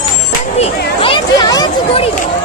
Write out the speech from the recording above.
અહીંયાથી ગોળી.